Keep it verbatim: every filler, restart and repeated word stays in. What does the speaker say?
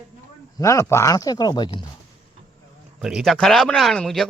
ના ના, પાણ તે કરો બચંદો, પણ એ તો ખરાબ ના. હાણે મુझे.